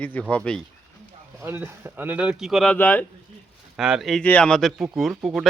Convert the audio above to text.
KG হবেই। এটা কি করা যায়? আর এই যে আমাদের পুকুরটা।